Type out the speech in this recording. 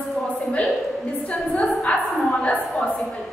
Possible, distances as small as possible.